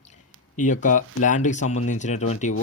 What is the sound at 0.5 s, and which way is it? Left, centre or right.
Speech, left.